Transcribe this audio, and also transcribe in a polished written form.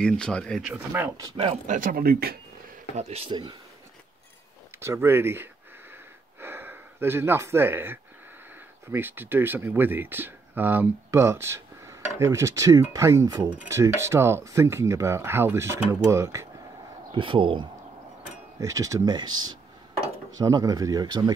Inside edge of the mount. Now let's have a look at this thing. So really there's enough there for me to do something with it, but it was just too painful to start thinking about how this is going to work before. It's just a mess. So I'm not going to video it because I'm making